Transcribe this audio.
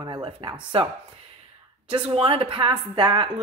I lift now. So just wanted to pass that